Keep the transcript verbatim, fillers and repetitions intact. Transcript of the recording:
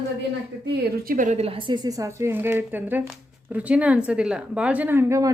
ಅದೇನಾಗ್ತೈತಿ, ರುಚಿ ಬರೋದಿಲ್ಲ. ಹಸಿ ಹಸಿ ಸಾಸ್ವೆ ಹಂಗೆ ಇತ್ತಂದ್ರೆ ರುಚಿನ ಅನ್ಸೋದಿಲ್ಲ. ಭಾಳ ಜನ ಹಂಗೆ.